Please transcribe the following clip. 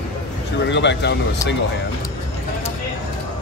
So we're gonna go back down to a single hand.